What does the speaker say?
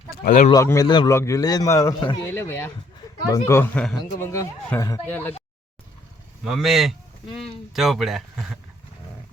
અલે બ્લોગ મેલે, બ્લોગ જોઈ લેજે ને મારો. જોઈ લે ભૈયા. બંકો. બંકો બંકો. મમ્મી. ચોપડ્યા.